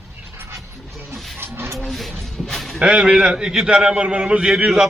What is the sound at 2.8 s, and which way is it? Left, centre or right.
A man's voice, centre.